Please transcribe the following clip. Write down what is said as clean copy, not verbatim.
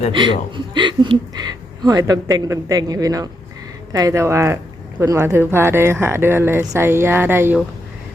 นะพี่น้อง หอยตองแต่งตองแต่งอยู่พี่น้อง ใครแต่ว่าเพิ่นว่าถือผ้าได้5 เดือนเลยใส่ยาได้อยู่